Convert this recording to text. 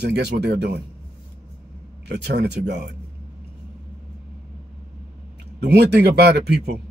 And guess what they're doing? They're turning to God. The one thing about it, people,